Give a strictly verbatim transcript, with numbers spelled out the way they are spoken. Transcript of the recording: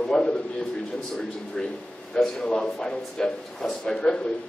One of the bth region, so region three, that's going to allow the final step to classify correctly.